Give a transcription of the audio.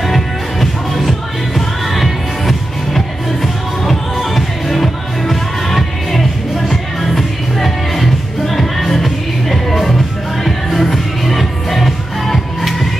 I wanna show you twice. Head to toe, baby, run me right. If I share my secret, you're gonna have to keep it. Nobody else can see this. Hey, hey, hey.